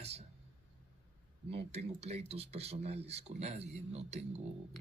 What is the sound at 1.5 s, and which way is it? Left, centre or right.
Speech, right.